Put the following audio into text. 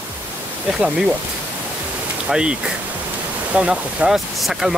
ეხლა მივალთ აი იქ და ვნახოთ რა.